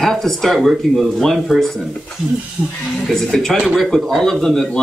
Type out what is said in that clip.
Have to start working with one person, because if I try to work with all of them at